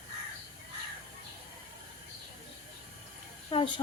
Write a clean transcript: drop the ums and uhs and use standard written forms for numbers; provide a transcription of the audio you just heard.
আর।